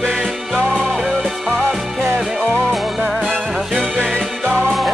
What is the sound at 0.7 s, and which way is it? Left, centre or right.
Music, centre.